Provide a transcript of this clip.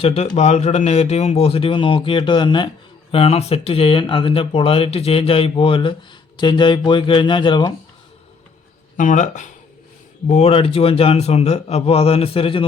വെച്ചിട്ട് ബാറ്ററിയുടെ നെഗറ്റീവും പോസിറ്റീവും നോക്കിയിട്ട് തന്നെ വേണം സെറ്റ് ചെയ്യാൻ. അതിന്റെ പൊളാരിറ്റി ചേഞ്ചായി പോകല്. ചേഞ്ചായി പോയി കഴിഞ്ഞാൽ ചിലപ്പം നമ്മുടെ ബോർഡ് അടിച്ചു പോകാൻ ചാൻസ് ഉണ്ട്. അപ്പോൾ അതനുസരിച്ച്.